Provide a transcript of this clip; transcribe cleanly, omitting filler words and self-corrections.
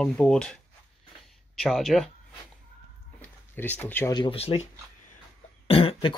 Onboard charger. It is still charging, obviously. The